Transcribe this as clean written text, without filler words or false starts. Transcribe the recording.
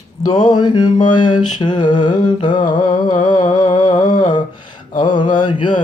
Doyma yaşına, ağla.